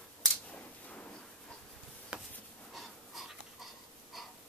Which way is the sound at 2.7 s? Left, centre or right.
Centre.